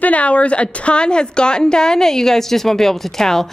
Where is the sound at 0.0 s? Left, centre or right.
Left.